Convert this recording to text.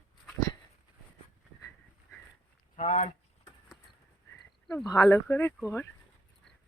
ভালো করে কর।